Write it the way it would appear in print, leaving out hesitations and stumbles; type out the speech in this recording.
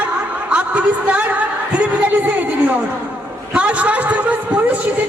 Aktivistler kriminalize ediliyor. Karşılaştığımız polis şiddeti.